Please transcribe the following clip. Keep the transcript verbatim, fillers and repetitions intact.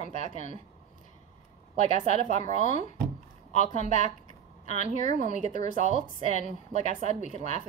Back in. Like I said, if I'm wrong, I'll come back on here when we get the results, and like I said, we can laugh.